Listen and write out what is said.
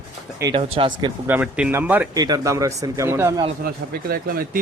এটা হচ্ছে আজকের প্রোগ্রামের 3 নাম্বার। এটার দাম রাখছেন কেমন? এটা আমি আলোচনা সাপেক্ষে রাখলাম। এই।